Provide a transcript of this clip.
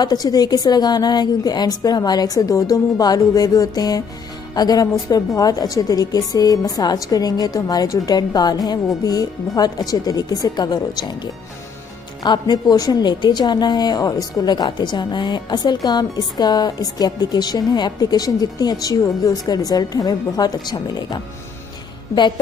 अच्छे तरीके से लगाना है क्योंकि एंड्स पर हमारे अक्सर दो दो मुंह बाल हुए हुए होते हैं। अगर हम उस पर बहुत अच्छे तरीके से मसाज करेंगे तो हमारे जो डेड बाल हैं वो भी बहुत अच्छे तरीके से कवर हो जाएंगे। आपने पोर्शन लेते जाना है और इसको लगाते जाना है। असल काम इसका इसकी एप्लीकेशन है। एप्लीकेशन जितनी अच्छी होगी उसका रिज़ल्ट हमें बहुत अच्छा मिलेगा। बैक।